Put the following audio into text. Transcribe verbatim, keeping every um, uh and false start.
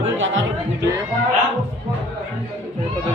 Gitu.